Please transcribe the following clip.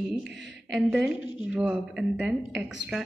and then verb and then extra.